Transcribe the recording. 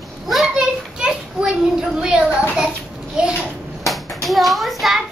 What is this one in the middle of this? Yeah. You almost got.